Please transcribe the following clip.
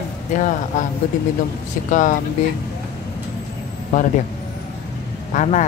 Ya, ambil diminum si kambing. Mana dia? Panas.